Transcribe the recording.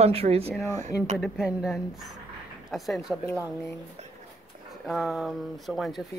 Countries. You know, interdependence, a sense of belonging. So once you feel